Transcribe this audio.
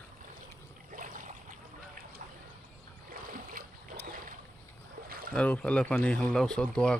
আৰু ফালে পানী হাল্লাৰ ওচৰত দোৱা।